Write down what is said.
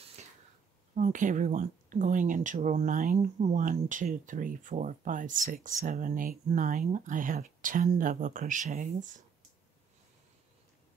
Okay, everyone, going into row 9, 1, 2, 3, 4, 5, 6, 7, 8, 9. I have 10 double crochets.